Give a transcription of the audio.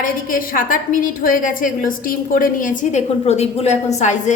আর এদিকে 7-8 মিনিট হয়ে গেছে, এগুলো স্টিম করে নিয়েছি। দেখুন প্রদীপগুলো এখন সাইজে।